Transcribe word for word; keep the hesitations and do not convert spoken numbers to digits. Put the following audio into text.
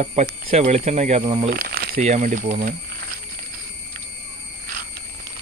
പച്ച വെളിച്ചെണ്ണയ്ക്കകത്ത് നമ്മൾ ചെയ്യാൻ വേണ്ടി പോകുന്നത്.